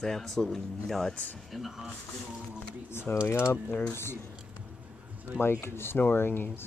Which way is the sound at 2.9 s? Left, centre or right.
Left.